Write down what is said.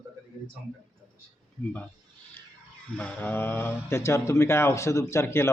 कधी कधी चमका निघतात असे. बरं बरं, त्याच्यावर तुम्ही काय औषध उपचार केला?